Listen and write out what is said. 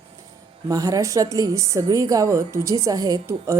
महाराष्ट्रातली सगळी गावं तुझीच आहेत, तू.